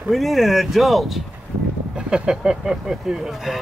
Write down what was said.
We need an adult.